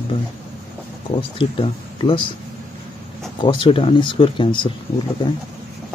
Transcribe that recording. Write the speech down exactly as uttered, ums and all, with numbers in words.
By cos theta plus cos theta आणि square cancel, उरलं काय?